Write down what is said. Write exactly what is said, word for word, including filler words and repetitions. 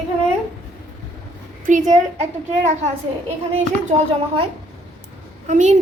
এখানে ফ্রিজের একটা ট্রে রাখা আছে, এখানে এসে জল জমা হয়। আমি।